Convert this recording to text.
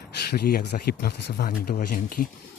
Szli jak zahipnotyzowani do łazienki.